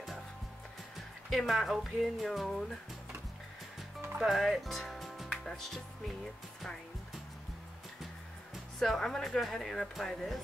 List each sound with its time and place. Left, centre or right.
1.3 s speech: centre
4.2 s music: centre
8.7 s speech: centre